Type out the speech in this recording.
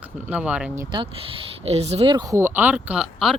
Наварені, так? Зверху арка.